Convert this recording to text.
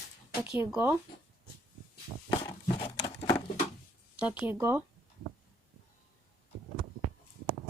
Takiego. Takiego.